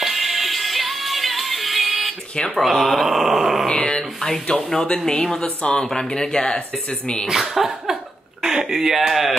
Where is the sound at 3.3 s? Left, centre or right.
Centre.